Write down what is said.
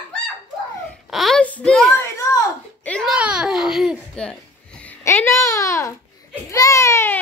Austin. Enough. Enough. Enough.